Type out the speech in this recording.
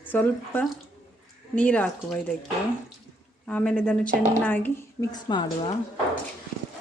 ಸ್ವಲ್ಪ ನೀರು ಹಾಕುವ ಇದಕ್ಕೆ. ಆಮೇಲೆ ಇದನ್ನು ಚೆನ್ನಾಗಿ ಮಿಕ್ಸ್ ಮಾಡುವ.